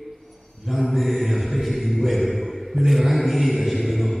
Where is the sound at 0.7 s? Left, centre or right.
Centre.